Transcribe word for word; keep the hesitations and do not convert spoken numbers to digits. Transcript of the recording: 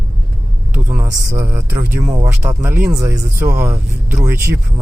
Тут у нас е, трьохдюймова штатна лінза, і за цього другий чіп.